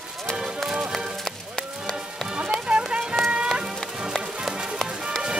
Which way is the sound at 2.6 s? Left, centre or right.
Right.